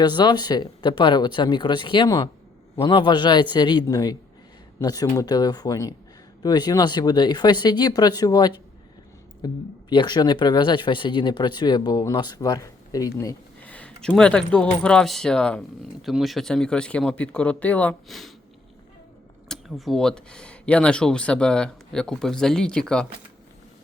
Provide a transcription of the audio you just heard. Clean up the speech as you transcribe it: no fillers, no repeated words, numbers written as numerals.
Прив'язався, тепер оця мікросхема, вона вважається рідною на цьому телефоні. Тобто і в нас і буде і Face ID працювати. Якщо не прив'язати, Face ID не працює, бо у нас верх рідний. Чому я так довго грався? Тому що ця мікросхема підкоротила. Вот. Я знайшов у себе, я купив залітіка.